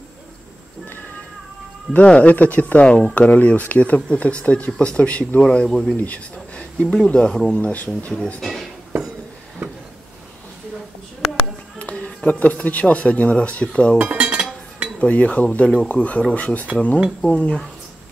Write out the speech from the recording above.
Да, это Титау королевский. Это, кстати, поставщик двора Его Величества. И блюдо огромное, что интересно. Как-то встречался один раз Титау. Поехал в далекую хорошую страну, помню.